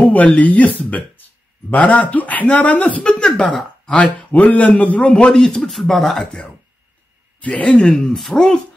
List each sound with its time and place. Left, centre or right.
0.0 s a sound: left
0.4 s speech: left
3.3 s speech: centre
5.3 s speech: centre
5.6 s speech: centre
7.4 s speech: left
7.7 s speech: centre